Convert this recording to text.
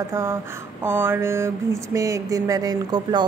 था। और बीच में एक दिन मैंने इनको पुलाव।